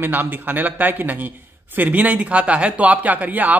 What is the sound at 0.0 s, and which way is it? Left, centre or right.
Speech, right.